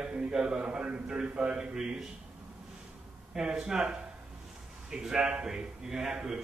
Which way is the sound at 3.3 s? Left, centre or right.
Centre.